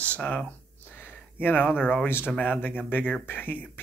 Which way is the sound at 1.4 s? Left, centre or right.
Left.